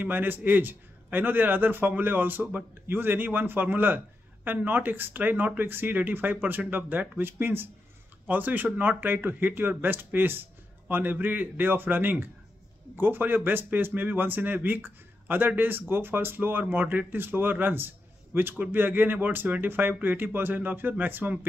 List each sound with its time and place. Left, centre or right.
0.0 s speech: right